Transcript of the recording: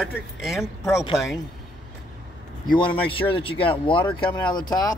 Electric and propane. You want to make sure that you got water coming out of the top.